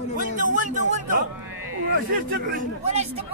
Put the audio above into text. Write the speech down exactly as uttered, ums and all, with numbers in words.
ولدو ولدو ولدو. وعشير تبعي. ولاش.